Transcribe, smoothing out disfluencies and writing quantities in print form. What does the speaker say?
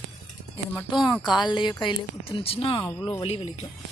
இது மட்டும் கால்லையோ கையிலையோ குத்துனுச்சுன்னா அவ்வளோ வலி வலிக்கும்.